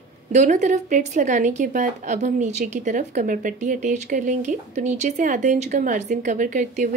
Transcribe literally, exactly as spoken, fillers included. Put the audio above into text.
दोनों तरफ प्लेट्स लगाने के बाद अब हम नीचे की तरफ कमर पट्टी अटैच कर लेंगे। तो नीचे से आधा इंच का मार्जिन कवर करते हुए।